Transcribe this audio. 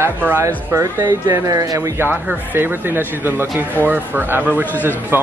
At Mariah's birthday dinner, and we got her favorite thing that she's been looking for forever, which is this